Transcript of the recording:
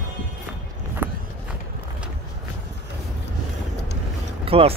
Класс.